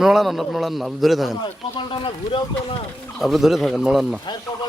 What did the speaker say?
নড়ান না, আপনি নড়ান না, আপনি ধরে থাকেন, আপনি ধরে থাকেন, নড়ান না।